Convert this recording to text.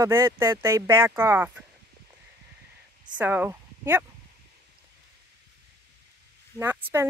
Of it that they back off. So, yep. Not spending.